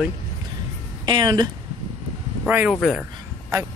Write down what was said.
And right over there.